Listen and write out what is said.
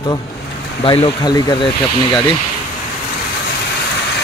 तो भाई लोग खाली कर रहे थे अपनी गाड़ी।